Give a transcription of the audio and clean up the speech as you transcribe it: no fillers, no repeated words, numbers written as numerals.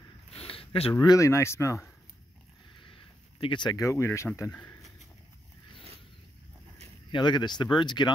There's a really nice smell. I think it's that goatweed or something. Yeah, look at this. The birds get